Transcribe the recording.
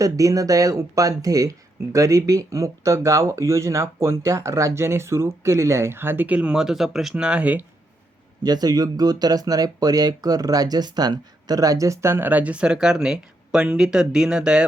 दीनदयाल उपाध्याय गरिबी मुक्त गाव योजना कोणत्या राज्याने सुरू केलेली आहे? हा देखील महत्त्वाचा प्रश्न आहे, ज्याचं योग्य उत्तर असणार आहे पर्याय क, राजस्थान. तर राजस्थान राज्य सरकारने पंडित दीनदयाळ.